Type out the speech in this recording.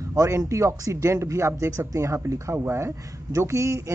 और एंटीऑक्सीडेंट भी आप देख सकते हैं यहाँ पे लिखा हुआ है, जो कि।